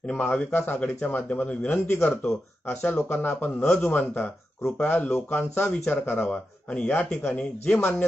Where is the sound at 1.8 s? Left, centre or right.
Left.